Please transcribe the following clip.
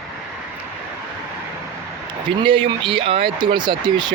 പിന്നെയും ഈ ആയത്തുകൾ.